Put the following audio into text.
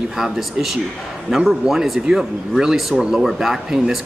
You have this issue. Number one is if you have really sore lower back pain, this